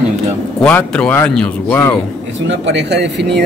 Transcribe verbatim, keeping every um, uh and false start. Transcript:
Años ya. Cuatro años, wow. Sí, es una pareja definida.